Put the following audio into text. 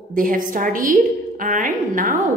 They have studied and now